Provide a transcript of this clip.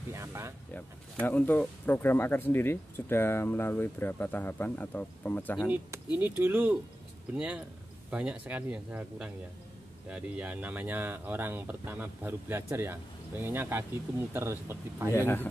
Apa? Siap. Nah, untuk program akar sendiri sudah melalui berapa tahapan atau pemecahan? Ini dulu sebenarnya banyak sekali yang saya kurang ya. Dari ya namanya orang pertama baru belajar ya, pengennya kaki itu muter seperti payung.